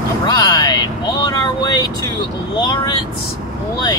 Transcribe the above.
All right, on our way to Lawrence Lake.